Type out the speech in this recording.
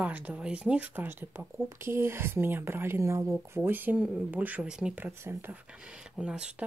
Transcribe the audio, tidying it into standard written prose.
Каждого из них, с каждой покупки с меня брали налог 8, больше 8%. У нас в